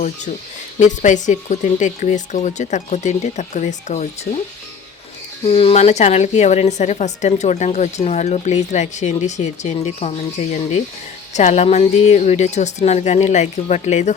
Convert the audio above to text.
మీరు స్పైసీ ఎక్కువ తింటే ఎక్కువ వేసుకోవచ్చు, తక్కువ తింటే తక్కువ వేసుకోవచ్చు. మన ఛానల్కి ఎవరైనా సరే ఫస్ట్ టైం చూడడానికి వచ్చిన వాళ్ళు ప్లీజ్ లైక్ చేయండి, షేర్ చేయండి, కామెంట్ చేయండి. చాలామంది వీడియో చూస్తున్నారు కానీ లైక్ ఇవ్వట్లేదు.